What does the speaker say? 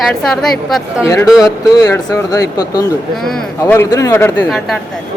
2021. 2/10/2021 ಅವಾಗಲಿದ್ರೆ ನೀವು ಅಡ್ಡಾಡ್ತಾ ಇದ್ರಿ? ಅಡ್ಡಾಡ್ತಾ ಇದ್ವಿ.